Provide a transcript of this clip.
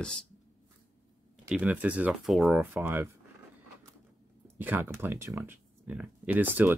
Even if this is a 4 or a 5, you can't complain too much. You know, it is still a